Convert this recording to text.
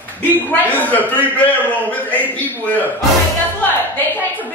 Be grateful. This is a 3-bedroom. There's 8 people here. Okay, guess what? They came to